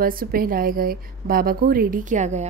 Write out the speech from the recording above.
वस्त्र पहनाए गए, बाबा को रेडी किया गया।